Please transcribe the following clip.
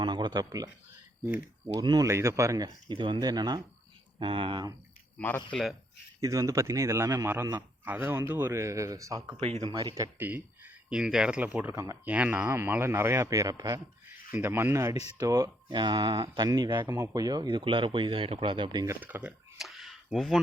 வாங்கினா கூட தப்பு இல்லை. ஒன்றும் இல்லை. இதை பாருங்கள், இது வந்து என்னென்னா மரத்தில் இது வந்து பார்த்திங்கன்னா இது எல்லாமே மரம் தான். அதை வந்து ஒரு சாக்கு பை இது மாதிரி கட்டி இந்த இடத்துல போட்டிருக்காங்க. ஏன்னா மழை நிறையா பெய்கிறப்ப இந்த மண்ணை அடிச்சிட்டோ தண்ணி வேகமாக போயோ இதுக்குள்ளார போய் இதாகிடக்கூடாது அப்படிங்கிறதுக்காக. ஒவ்வொன்றும்.